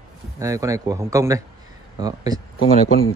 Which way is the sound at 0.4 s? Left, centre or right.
Centre.